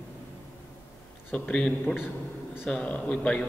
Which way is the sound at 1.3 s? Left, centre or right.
Centre.